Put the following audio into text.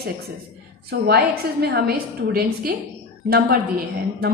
Axis. So y axis में हमें students के नंबर दिए हैं।